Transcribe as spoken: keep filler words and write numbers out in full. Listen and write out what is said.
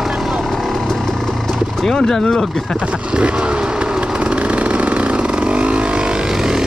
Ingon danlog.